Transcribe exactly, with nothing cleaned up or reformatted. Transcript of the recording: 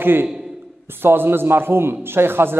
Ustozimiz marhum Shayx Hazrat.